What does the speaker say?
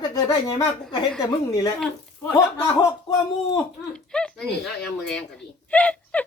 แต่เกิดได้ไงมากกูก็เห็นแต่มึงนี่แหละหกกะหกกว่าหมู่ นั่นนี่แล้วยามมื้อแรงก็ดี